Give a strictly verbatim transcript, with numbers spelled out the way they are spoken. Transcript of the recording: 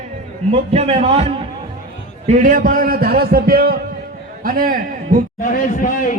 મુખ્ય મહેમાન, ડેડિયાપાડાના ધારાસભ્ય અને મહેશભાઈ.